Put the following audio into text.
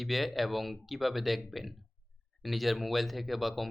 দিবে এবং কিভাবে দেখবেন নিজের মোবাইল থেকে বা।